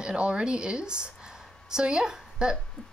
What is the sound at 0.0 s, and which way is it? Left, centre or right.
A woman's voice, right.